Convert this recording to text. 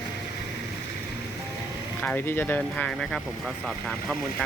ใครที่จะเดินทางนะครับ ผมก็สอบถามข้อมูลการ